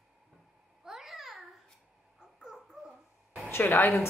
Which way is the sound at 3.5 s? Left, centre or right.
Left.